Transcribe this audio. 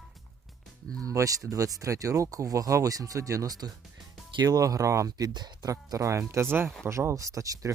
Бачите, 23 року, вага 890 кг під трактора МТЗ. Пожалуйста, 4.